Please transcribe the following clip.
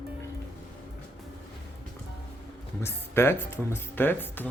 Мистецтво, мистецтво.